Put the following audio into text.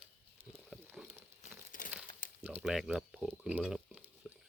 ครับ ดอกแรกนะครับโผล่ขึ้นมาแล้วครับ